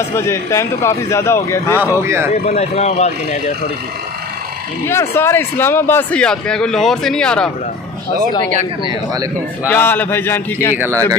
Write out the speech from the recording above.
10 बजे, टाइम तो काफ़ी ज़्यादा हो गया। हाँ, हो गया। ये बंदा इस्लामाबाद के नहीं थोड़ी सी। यार सारे इस्लामाबाद से ही आते हैं, कोई लाहौर से नहीं आ रहा। लाहौर से क्या करने हैं? वालेकुम सलाम। क्या हाल है भाईजान? ठीक है? ठीक, अल्लाह का।